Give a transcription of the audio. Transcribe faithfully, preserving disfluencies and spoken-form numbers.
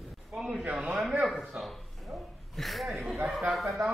Como o gel não é meu, pessoal, eu, e aí, vou gastar cada um.